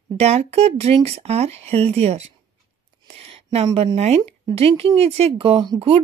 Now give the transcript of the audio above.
Darker drinks are healthier. Number 9, drinking is a good